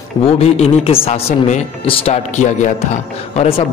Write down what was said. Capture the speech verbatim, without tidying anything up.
वो भी इन्हीं के शासन में स्टार्ट किया गया था। और ऐसा।